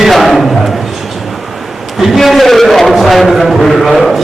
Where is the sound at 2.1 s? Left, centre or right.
Centre.